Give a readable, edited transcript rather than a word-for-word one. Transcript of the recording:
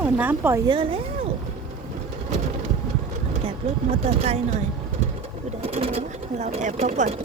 น้ำปล่อยเยอะแล้ว แอบรถมอเตอร์ไซค์หน่อย ผู้ใดเข้ามาวะ เราแอบเขาก่อน